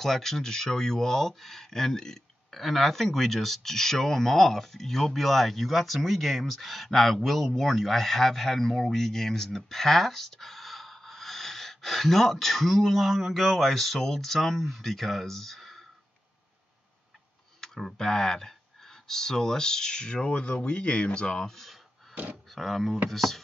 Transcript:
Collection to show you all, and I think we just show them off. You'll be like, you got some Wii games. Now, I will warn you, I have had more Wii games in the past. Not too long ago, I sold some because they were bad. So let's show the Wii games off. So I gotta move this.